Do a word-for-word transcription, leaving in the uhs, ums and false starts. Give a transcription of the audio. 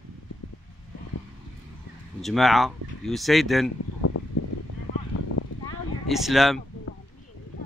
جماعة يسيدن إسلام.